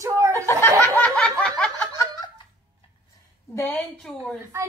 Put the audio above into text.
Dentures.